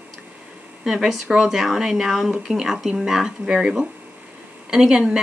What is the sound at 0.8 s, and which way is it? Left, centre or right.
Speech, centre.